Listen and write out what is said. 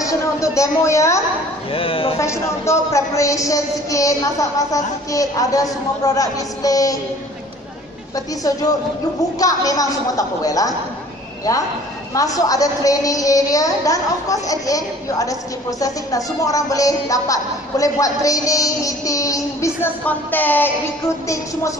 Professional untuk demo ya. Professional untuk preparation sikit, masak-masak sikit, ada semua produk display. Peti sejuk, you buka memang semua Tupperware lah. Ya. Masuk ada training area dan of course at the end you ada skill processing dan semua orang boleh dapat, boleh buat training, meeting, business contact, recruiting, semua.